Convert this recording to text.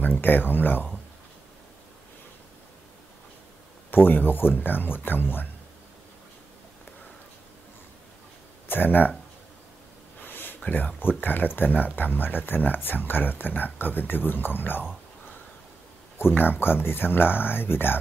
ลังใจของเรา ผู้มีพระคุณทั้งหมดทั้งมวล ชนะ เขาเรียกว่าพุทธรัตนะธรรมรัตนะสังฆรัตนะก็เป็นที่พึ่งของเรา คุณงามความดีทั้งหลายบิดา